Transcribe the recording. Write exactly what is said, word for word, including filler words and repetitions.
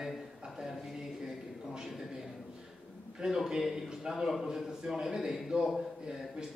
A termini che, che conoscete bene. Credo che illustrando la progettazione e vedendo eh, questi